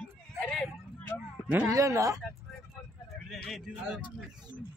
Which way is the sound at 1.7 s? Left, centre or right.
Right.